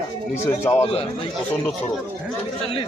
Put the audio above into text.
নিচে যাওয়া যায়, প্রচণ্ড স্রোত।